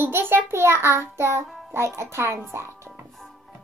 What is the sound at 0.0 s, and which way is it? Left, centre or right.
Child singing, right.